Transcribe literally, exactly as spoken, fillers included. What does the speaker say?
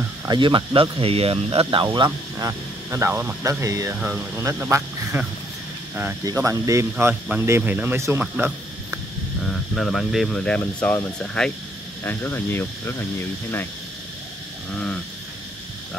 Ở dưới mặt đất thì ít đậu lắm, à, nó đậu ở mặt đất thì thường là con nít nó bắt. À, chỉ có ban đêm thôi, ban đêm thì nó mới xuống mặt đất, à, nên là ban đêm mình ra mình soi mình sẽ thấy à, rất là nhiều, rất là nhiều như thế này. Ừ.